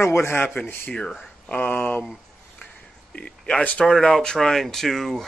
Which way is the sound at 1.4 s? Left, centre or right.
Left.